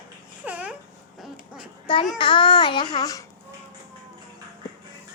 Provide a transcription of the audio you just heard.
ต้นอ้อนะคะ